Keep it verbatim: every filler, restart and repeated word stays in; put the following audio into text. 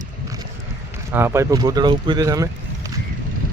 હા, પાઇપ ગોદડા ઉપી દે સામે.